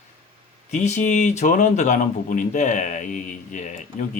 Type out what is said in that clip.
DC 전원 들어가는 부분인데 이제 여기.